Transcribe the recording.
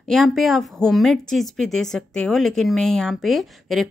यहाँ पे आप होममेड चीज़ भी दे सकते हो, लेकिन मैं यहाँ पे।